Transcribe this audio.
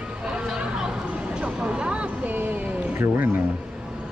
Chocolate. Qué bueno.